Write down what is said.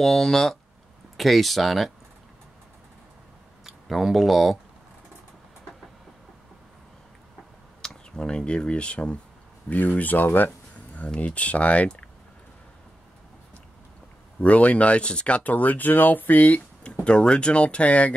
Walnut case on it down below. Just want to give you some views of it on each side. Really nice. It's got the original feet, the original tag.